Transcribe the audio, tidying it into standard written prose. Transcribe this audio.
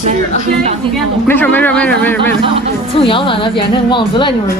没事没事没事没事没事。从要饭的变成王子了，就是。